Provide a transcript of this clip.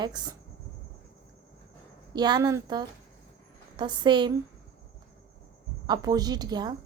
यानंतर आता same opposite घ्या.